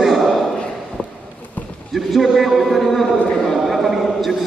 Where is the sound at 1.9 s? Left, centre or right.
Centre.